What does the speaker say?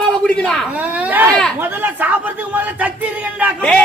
குடிக்கணும். முதல்ல சாப்பிடறதுக்கு முதல்ல சக்தி இருக்குண்டா.